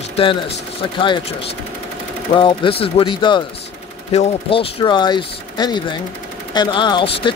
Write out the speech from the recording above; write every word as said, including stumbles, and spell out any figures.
Dentists, psychiatrists. Well, this is what he does. He'll upholsterize anything, and I'll stitch.